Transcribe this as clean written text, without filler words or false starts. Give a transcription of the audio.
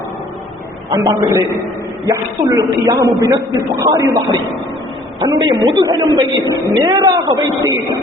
அன்பானவர்களே, யஹ்சுலுல் கியாமு பினஸ்பி ஃபகாரி ظஹ்ரி, தன்னுடைய முதுகெலும்பை நேராக வைத்து.